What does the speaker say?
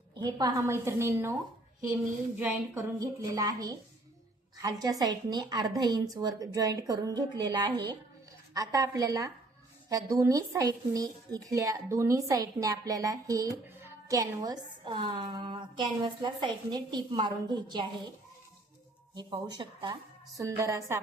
हे पहा मैत्रिणींनो, हे मी जॉईंट करून घेतलेलं आहे. खालच्या साईडने अर्धा इंचवर जॉईंट करून घेतलेला आहे. आता आपल्याला ह्या दोन्ही साईडने, इथल्या दोन्ही साईडने आपल्याला हे कॅनव्हसला साईडने टीप मारून घ्यायची आहे. हे पाहू शकता, सुंदर असा.